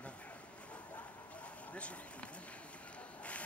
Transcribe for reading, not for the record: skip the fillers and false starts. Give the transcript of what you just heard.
Adeso.